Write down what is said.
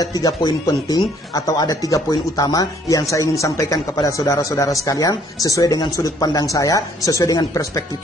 Tiga poin penting atau ada tiga poin utama yang saya ingin sampaikan kepada saudara-saudara sekalian sesuai dengan sudut pandang saya, sesuai dengan perspektif.